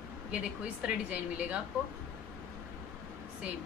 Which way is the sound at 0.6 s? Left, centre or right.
Centre.